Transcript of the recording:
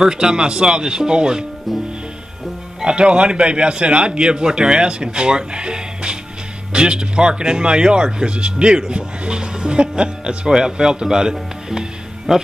First time I saw this Ford, I told Honey Baby, I said I'd give what they're asking for it just to park it in my yard because it's beautiful. That's the way I felt about it. My